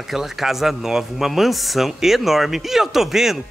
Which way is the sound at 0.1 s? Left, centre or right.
Centre.